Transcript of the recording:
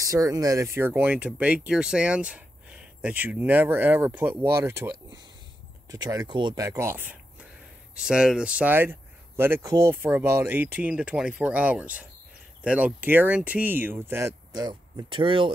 Certain that if you're going to bake your sands, that you never ever put water to it to try to cool it back off. Set it aside, let it cool for about 18 to 24 hours. That'll guarantee you that the material